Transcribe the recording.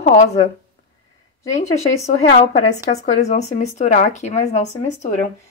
Rosa. Gente, achei surreal, parece que as cores vão se misturar aqui, mas não se misturam.